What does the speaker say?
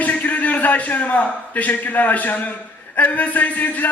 Teşekkür ediyoruz Ayşe Hanım'a. Teşekkürler Ayşe Hanım. Evet sayın seyirciler.